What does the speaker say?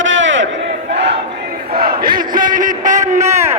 Israeli পণ্য।